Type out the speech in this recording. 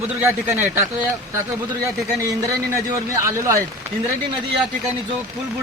बुद्रुक या ठिकाणी आहे. टाकवे बुद्रुक या ठिकाणी इंद्रायणी नदीवर मी आलेलो आहे. इंद्रायणी नदी या ठिकाणी जो पूल.